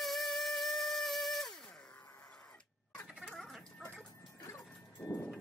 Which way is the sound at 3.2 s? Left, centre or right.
Centre.